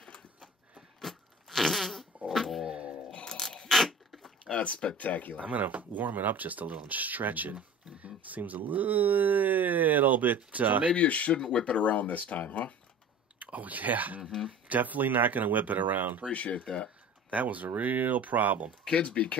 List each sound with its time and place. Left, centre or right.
1.0 s a sound: centre
2.6 s music: right
3.1 s a sound: centre
3.4 s zipper: centre
4.5 s speech: left
4.9 s speech: left
5.4 s speech: right
11.0 s speech: left
11.8 s speech: left
13.4 s speech: right
16.3 s speech: left
17.3 s speech: right
18.9 s speech: left